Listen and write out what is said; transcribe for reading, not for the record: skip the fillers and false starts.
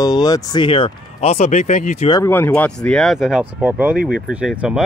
Let's see here. Also, big thank you to everyone who watches the ads that helps support Bodhi. We appreciate it so much.